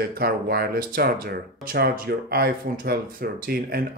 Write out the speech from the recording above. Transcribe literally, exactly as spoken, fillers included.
Car wireless charger. Charge your iPhone twelve, thirteen and